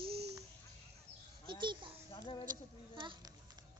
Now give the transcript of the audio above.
Kay tita. Ha?